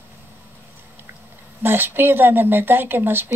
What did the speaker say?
Μας πήρανε μετά και μας